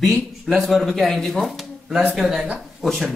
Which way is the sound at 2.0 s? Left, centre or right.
Right.